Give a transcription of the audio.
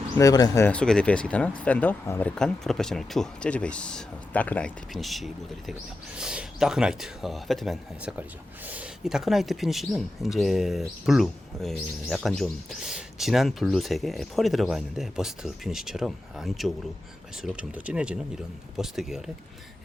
네, 이번에 소개해드릴 베이스 기타는 Fender American Professional 2 재즈 베이스 Dark Knight finish 모델이 되겠네요. Dark Knight, 배트맨 색깔이죠. 이 Dark Knight finish는 이제 blue, 약간 좀 진한 blue색에 pearl이 들어가 있는데 burst finish처럼 안쪽으로 갈수록 좀 더 진해지는 이런 burst 계열의.